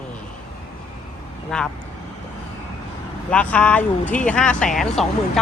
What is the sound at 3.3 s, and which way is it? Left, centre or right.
Speech, centre.